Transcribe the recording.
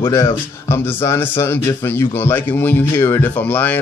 Whatevs, I'm designing something different. You gon' like it when you hear it. If I'm lying,